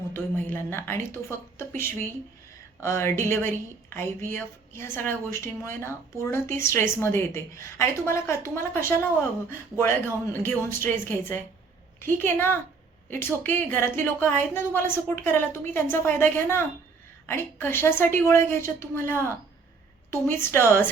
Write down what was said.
होतोय महिलांना आणि तो फक्त पिशवी, डिलेवरी, IVF ह्या सगळ्या गोष्टींमुळे ना पूर्ण ती स्ट्रेसमध्ये येते. आणि तुम्हाला कशाला गोळ्या घेऊन घेऊन स्ट्रेस घ्यायचा आहे? ठीक आहे ना, it's okay. घरातली लोकं आहेत ना तुम्हाला सपोर्ट करायला, तुम्ही त्यांचा फायदा घ्या ना. आणि कशासाठी गोळ्या घ्यायच्या तुम्हाला? तुम्हीच.